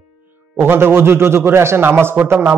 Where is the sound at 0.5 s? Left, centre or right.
Right.